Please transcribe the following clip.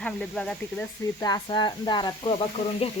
थांबलेत बघा तिकडं. इथं असा दारात कोबा करून घेतला.